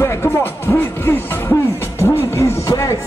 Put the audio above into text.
Back. Come on, Wiz is back.